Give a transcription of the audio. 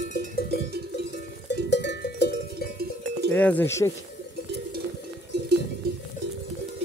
Beyaz eşek.